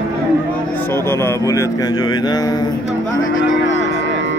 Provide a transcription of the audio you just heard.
Savdolar bo'layotgan joyidan.